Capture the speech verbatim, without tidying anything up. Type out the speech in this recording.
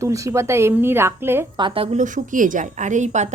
তুলসী পাতা এমনি রাখলে পাতাগুলো শুকিয়ে যায়, আর এই পাতা।